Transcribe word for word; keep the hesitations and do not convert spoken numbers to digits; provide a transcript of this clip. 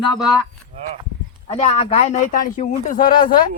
ના બા, અલ્યા આ ગાય નહીં તાણી શું ઊંટ સરસ હે?